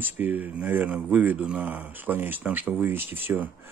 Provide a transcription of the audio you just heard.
Принципе, наверное, выведу на, склоняюсь к тому, что вывести все.